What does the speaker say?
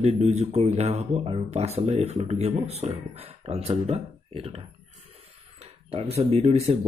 যদি 2 যোগ কৰোঁ 11 হ'ব আৰু 5 হ'লে এইফালতো কি হ'ব? 6 হ'ব। তো আনচাৰ দুটা এই দুটা। তাৰপিছত ডিটো দিছে।